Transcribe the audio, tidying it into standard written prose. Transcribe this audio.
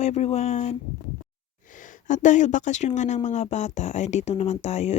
Everyone! At dahil bakasyon nga ng mga bata ay dito naman tayo.